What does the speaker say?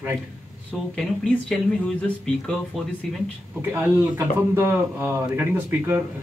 Right. So can you please tell me who is the speaker for this event? Okay, I'll confirm the regarding the speaker.